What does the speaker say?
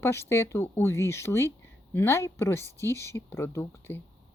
Паштету увійшли найпростіші продукти.